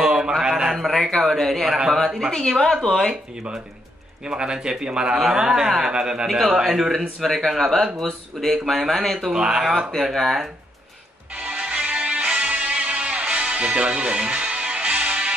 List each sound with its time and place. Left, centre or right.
0.0 s a sound: centre
0.4 s a man's voice: centre
0.7 s speech: centre
1.7 s speech: centre
2.3 s speech: centre
4.3 s speech: right
6.2 s speech: centre
9.3 s speech: centre
10.1 s speech: centre
11.4 s music: right